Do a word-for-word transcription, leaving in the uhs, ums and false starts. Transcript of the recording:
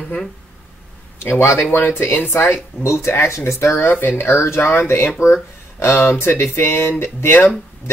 Mm-hmm. And while they wanted to incite, move to action to stir up and urge on the emperor um, to defend them,